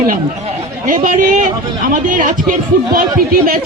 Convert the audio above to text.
এবারে আমাদের আজকের ফুটবল প্রীতি ম্যাচ।